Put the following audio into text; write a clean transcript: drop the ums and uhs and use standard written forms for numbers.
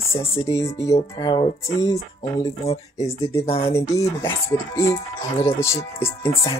Necessities be your priorities. Only one is the divine indeed, and that's what it be. All that other shit is inside.